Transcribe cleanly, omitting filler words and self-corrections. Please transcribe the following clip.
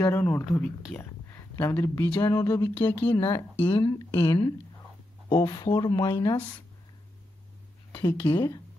বিজারণ অর্ধবিক্রিয়া। তাহলে আমাদের বিজারণ অর্ধবিক্রিয়া কি না MnO4- থেকে।